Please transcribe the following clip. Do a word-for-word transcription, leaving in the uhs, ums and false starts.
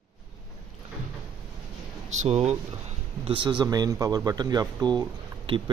So this is the main power button. You have to keep it.